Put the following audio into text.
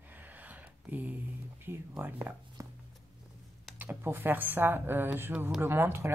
Et puis voilà. Pour faire ça, je vous le montre.